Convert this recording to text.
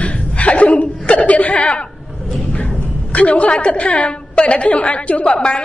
ហើយខ្ញុំគិតទៀតថាខ្ញុំខ្លាចគិតថាពេលដែលខ្ញុំអាចជួយគាត់បាន។